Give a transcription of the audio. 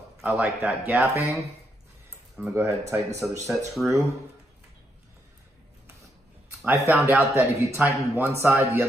I like that gapping. I'm gonna go ahead and tighten this other set screw. I found out that if you tighten one side, the other